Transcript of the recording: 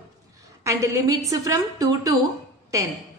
And limits from 2 to 10.